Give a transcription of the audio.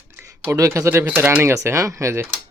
উডুই খাঁচাটার ভিতরে রানিং আছে। হ্যাঁ, এই যে।